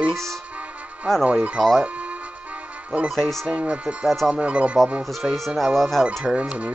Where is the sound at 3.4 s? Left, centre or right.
Right.